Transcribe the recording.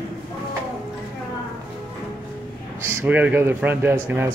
Oh, crap. We got to go to the front desk and ask.